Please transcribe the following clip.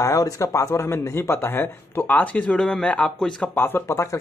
है और इसका पासवर्ड हमें नहीं पता है। तो आज की इस वीडियो में मैं आपको इसका पासवर्ड पता।